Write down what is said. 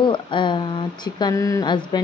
Chicken husband.